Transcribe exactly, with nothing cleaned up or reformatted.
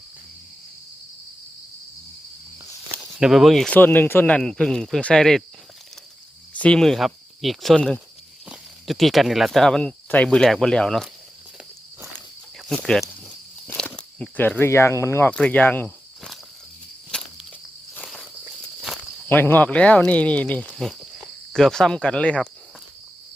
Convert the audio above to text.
เดี๋ยวไปเบิ่งอีกโซนหนึ่งโซนนั้นเพิ่งเพิ่งใส่ได้ สี่มือครับ อีกโซนหนึ่ง จุดตีกันนี่แหละแต่ว่ามันใส่มือแหลกบ่แล้วเนาะ มันเกิด มันเกิดหรือยังมันงอกหรือยัง ไม่งอกแล้วนี่นี่นี่นี่ เกือบซ้ำกันเลยครับ